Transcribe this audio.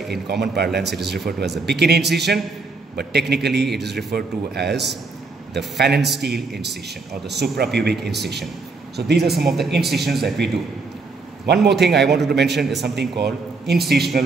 In common parlance, it is referred to as the bikini incision, but technically it is referred to as the Pfannenstiel incision or the suprapubic incision. So these are some of the incisions that we do. One more thing I wanted to mention is something called incisional